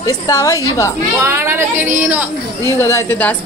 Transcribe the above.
ఇస్తావా ఇవా? ఇవి కదా అయితే దాసి.